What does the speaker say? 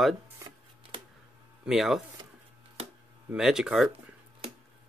Meowth, Magikarp,